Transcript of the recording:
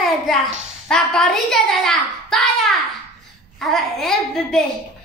La parrilla de la falla. Bebé.